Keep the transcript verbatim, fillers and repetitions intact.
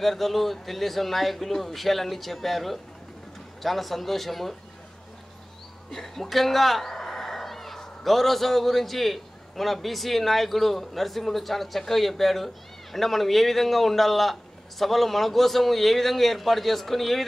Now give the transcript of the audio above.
కార్యకర్తలు, తెలుగుదేశం నాయకులు విషయాలన్నీ చెప్పారు. చాలా సంతోషము. ముఖ్యంగా గౌరవ సభ గురించి మన బీసీ నాయకుడు నరసింహుడు చాలా చక్కగా చెప్పాడు. అంటే మనం ఏ విధంగా ఉండాలా, సభలు మన కోసం ఏ విధంగా ఏర్పాటు చేసుకుని ఏ విధంగా.